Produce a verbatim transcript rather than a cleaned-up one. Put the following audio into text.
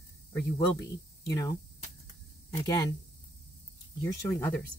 Or you will be, you know? And again, you're showing others.